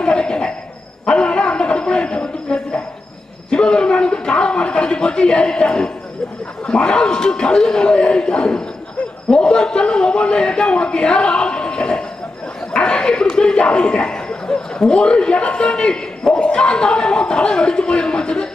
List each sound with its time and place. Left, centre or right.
0.0 s cricket: centre
1.0 s a sound: centre
6.7 s a man's voice: centre